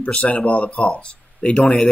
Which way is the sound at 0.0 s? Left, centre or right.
Left.